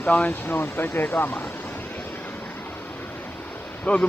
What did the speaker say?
Então a gente não tem que reclamar. Todo